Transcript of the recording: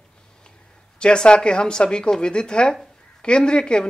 जैसा कि हम सभी को विदित है, केंद्रीय।